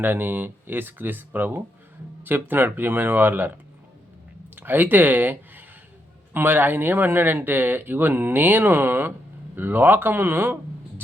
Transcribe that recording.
అని యేసుక్రీస్తు ప్రభు చెప్తున్నాడు ప్రియమైన వాళ్ళారు. అయితే మరి ఆయన ఏమన్నాడంటే, ఇగో నేను లోకమును